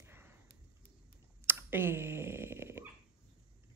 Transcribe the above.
E.